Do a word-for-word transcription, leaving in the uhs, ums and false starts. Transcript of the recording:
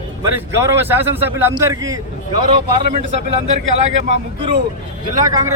మరి గౌరవ శాసనసభ్యులందరికీ, గౌరవ పార్లమెంటు సభ్యులందరికీ, అలాగే మా ముగ్గురు జిల్లా కాంగ్రెస్.